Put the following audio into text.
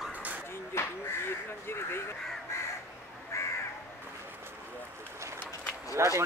இஞ்சி எல்லாம் சரி கை.